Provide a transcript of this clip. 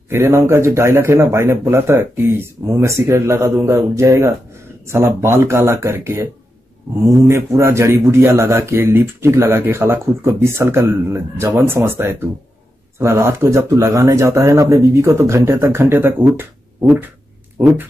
तेरे नाम का जो डायलॉग है ना, भाई ने बोला था कि मुंह में सिगरेट लगा दूंगा उठ जाएगा। साला बाल काला करके, मुंह में पूरा जड़ी बूटियां लगा के, लिपस्टिक लगा के, साला खुद को 20 साल का जवान समझता है तू। साला रात को जब तू लगाने जाता है ना अपने बीबी को, तो घंटे तक घंटे तक उठ उठ उठ।